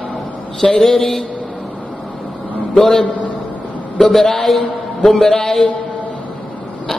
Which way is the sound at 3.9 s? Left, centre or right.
Centre.